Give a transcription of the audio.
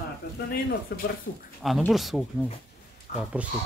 Це не єнот, це барсук. А, ну бурсук, ну. Так, бурсук.